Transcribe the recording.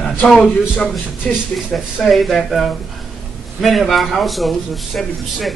I told you some of the statistics that say that many of our households, 70%